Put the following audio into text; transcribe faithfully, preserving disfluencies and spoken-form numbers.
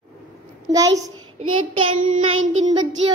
Guys ये ten nineteen बजे।